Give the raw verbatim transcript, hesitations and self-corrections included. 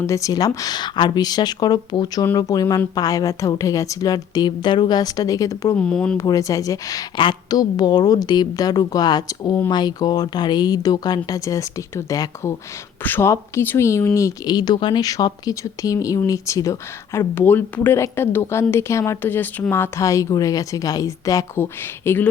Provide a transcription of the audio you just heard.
মধ্যে ছিলাম। আর বিশ্বাস করো, প্রচণ্ড পরিমাণ পায়ে ব্যথা উঠে গেছিলো। আর দেবদারু গাছটা দেখে তো পুরো মন ভরে যায় যে এত বড় দেবদারু গাছ, ও মাই গড। আর এই দোকানটা জাস্ট একটু দেখো, সব কিছু ইউনিক, এই দোকানে সব কিছু থিম ইউনিক ছিল। আর বোলপুরের একটা দোকান দেখে আমার তো জাস্ট মাথাই ঘুরে গেছে গাইজ। দেখো এগুলো।